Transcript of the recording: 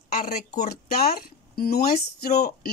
A recortar nuestro